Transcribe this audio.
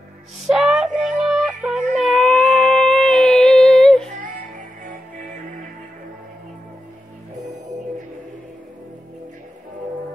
Sharpening up my knife.